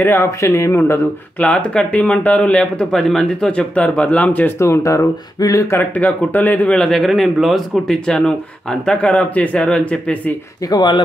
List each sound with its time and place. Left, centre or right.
0.0 s speech: left
1.4 s a man's voice: centre
4.6 s speech: left
5.8 s speech: centre
6.7 s a man's voice: centre
10.7 s speech: left